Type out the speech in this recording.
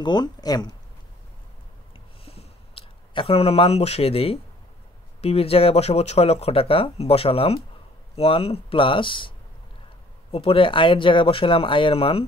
গুণ এম। এখন আমরা মান বসিয়ে দিই। পিভির জায়গায় বসাবো 6 লক্ষ টাকা, বসালাম। 1 প্লাস উপরে আয়ের জায়গায় বসালাম আয়ের মান।